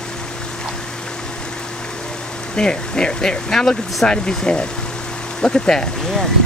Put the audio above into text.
There, there, there. Now look at the side of his head. Look at that. Yeah.